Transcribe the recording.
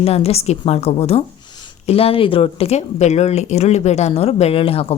ಇಲ್ಲಾಂದರೆ ಸ್ಕಿಪ್ ಮಾಡ್ಕೋಬೋದು. ಇಲ್ಲಾಂದರೆ ಇದರೊಟ್ಟಿಗೆ ಬೆಳ್ಳುಳ್ಳಿ, ಈರುಳ್ಳಿ ಬೇಡ ಅನ್ನೋರು ಬೆಳ್ಳುಳ್ಳಿ ಹಾಕೋ.